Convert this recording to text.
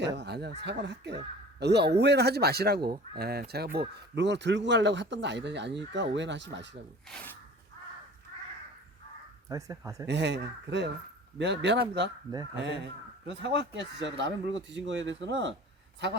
아니요, 사과를 할게요. 오해를 하지 마시라고. 예, 제가 뭐 물건을 들고 가려고 했던 거 아니니까 오해는 하지 마시라고. 알겠어요. 가세요. 예, 그래요. 미안합니다. 네, 가세요. 예, 그래서 사과할게요, 진짜로. 남의 물건 뒤진 거에 대해서는 사과.